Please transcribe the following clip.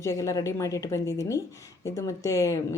ಪೂಜೆಗೆಲ್ಲ ready ಮಾಡಿಟ್ಟು ಬಂದಿದ್ದೀನಿ. ಇದು ಮತ್ತು.